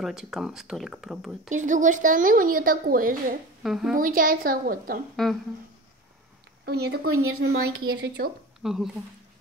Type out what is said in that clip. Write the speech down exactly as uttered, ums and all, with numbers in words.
Ротиком столик пробует. И с другой стороны у нее такое же. Угу. Получается вот там. Угу. У нее такой нежный маленький язычок. Угу.